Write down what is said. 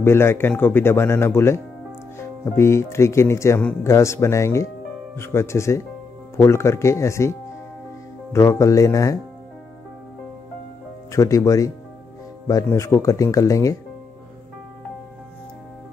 Bell icon को भी दबाना ना भूलें। अभी ट्री के नीचे हम घास बनाएंगे, उसको अच्छे से फोल्ड करके ऐसे ड्रॉ कर लेना है, छोटी बड़ी, बाद में उसको कटिंग कर लेंगे।